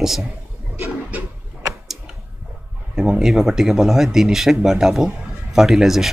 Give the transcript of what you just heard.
এবং এই ব্যাপারটিকে বলা হয় দ্বিনিষেক বা ডাবল ফার্টিলাইজেশন।